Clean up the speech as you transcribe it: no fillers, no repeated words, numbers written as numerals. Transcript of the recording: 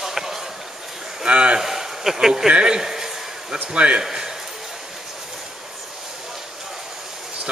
Okay, let's play it.